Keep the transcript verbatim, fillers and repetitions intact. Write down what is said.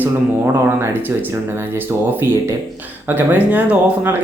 Mode ഓണെന്ന് അടിച്ച് വെച്ചിട്ടുണ്ട്. ഞാൻ ജസ്റ്റ് ഓഫ് ചെയ്യട്ടെ. ഓക്കെ, അപ്പോൾ ഞാനത് ഓഫ്.